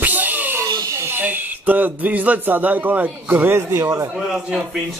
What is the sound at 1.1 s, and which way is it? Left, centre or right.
Speech, right.